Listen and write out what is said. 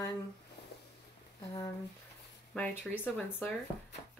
On my Teresa Winsler.